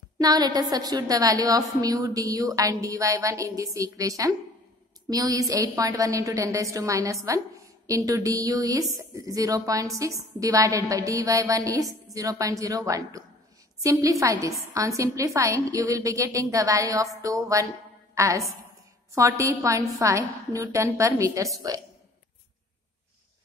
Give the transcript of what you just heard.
Now let us substitute the value of mu, du and dy1 in this equation. Mu is 8.1 into 10 raised to minus 1 into du is 0.6 divided by dy1 is 0.012. Simplify this. On simplifying, you will be getting the value of tau 1 as 40.5 Newton per meter square.